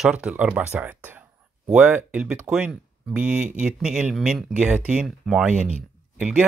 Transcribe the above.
شرط ال4 ساعات. والبيتكوين بيتنقل من جهتين معينين. الجهة.